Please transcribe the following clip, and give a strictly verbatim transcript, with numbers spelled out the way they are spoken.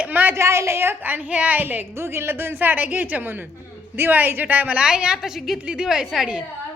माझ्या आईला एक आणि हे आईला एक, दोघींना दोन साड्या घ्यायच्या म्हणून दिवाळीच्या टायमाला. आईने आताशी घेतली दिवाळी साडी.